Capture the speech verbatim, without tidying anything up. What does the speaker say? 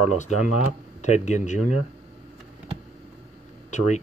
Carlos Dunlap, Ted Ginn Junior, Tarik.